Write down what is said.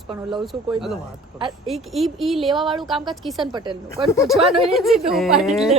પણ હું લઉં છું કોઈ. આ તો વાત કરું. ઈ લેવા વાળું કામકાજ કિશન પટેલનું, કોઈ પૂછવાનું નહીં, સીધું ઉપાડી જ.